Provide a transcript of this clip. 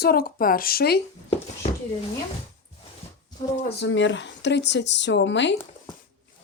41-й. Шкіряні. Розмір 37.